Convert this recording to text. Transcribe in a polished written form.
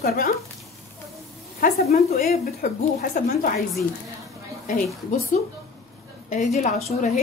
بقى حسب ما انتوا إيه بتحبوه، حسب ما انتوا عايزين. اهي بصوا، اهي دي العاشوره اهي.